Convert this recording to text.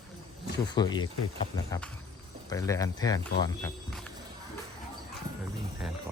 โชเฟอร์เอกเลยครับนะครับ ไปแลนแทนก่อนครับ ไปวิ่งแทนก่อน